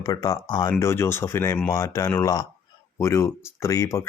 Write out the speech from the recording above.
ആന്റോ ജോസഫിനെ മാറ്റാനുള്ള ഒരു സ്ത്രീപക്ഷ.